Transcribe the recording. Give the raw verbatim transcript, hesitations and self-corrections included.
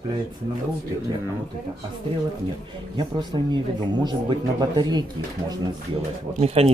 Цепляется на болтике, а вот это, а стрелок нет. Я просто имею в виду, может быть, на батарейке их можно сделать. Вот. Механизм.